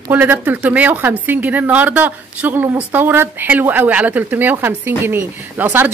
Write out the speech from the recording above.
كل ده ب 350 جنيه النهارده، شغل مستورد حلو قوي على 350 جنيه. الأسعار.